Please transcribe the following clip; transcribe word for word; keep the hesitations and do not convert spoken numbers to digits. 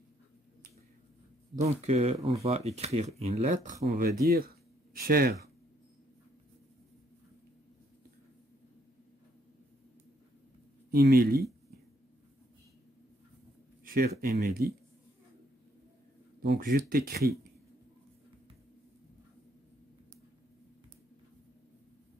Donc, euh, on va écrire une lettre, on va dire: chère Émilie, chère Émilie, donc je t'écris.